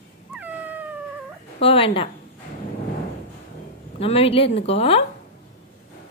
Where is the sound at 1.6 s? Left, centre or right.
Left.